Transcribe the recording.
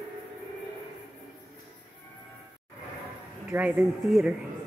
Drive-in theater.